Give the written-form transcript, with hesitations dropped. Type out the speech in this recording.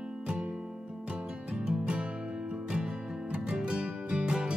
(no speech)